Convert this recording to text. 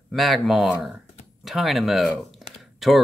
Magmar, Tynamo,